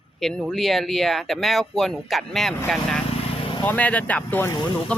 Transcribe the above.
เห็นหนูเลียเลียแต่แม่ก็กลัวหนูกัดแม่เหมือนกันนะเพราะแม่จะจับตัวหนูหนูก็